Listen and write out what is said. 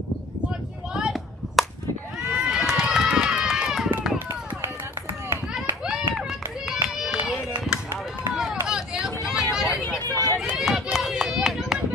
1, 2, 1.